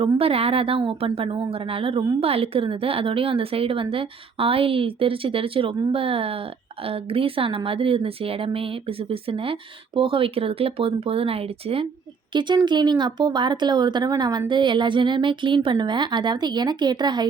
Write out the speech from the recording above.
ரொம்ப ரேராக தான் ஓப்பன் பண்ணுவோங்கிறனால ரொம்ப அழுக்கு இருந்தது. அதோடையும் அந்த சைடு வந்து ஆயில் தெரித்து தெரித்து ரொம்ப க்ரீஸ் ஆன மாதிரி இருந்துச்சு இடமே பிசு பிசுன்னு. போக வைக்கிறதுக்குள்ளே போதும் போதும்னு ஆயிடுச்சு. கிச்சன் க்ளீனிங் அப்போது வாரத்தில் ஒரு தடவை நான் வந்து எல்லா ஜன்னலுமே க்ளீன் பண்ணுவேன். அதாவது எனக்கு ஏற்ற ஹைட்.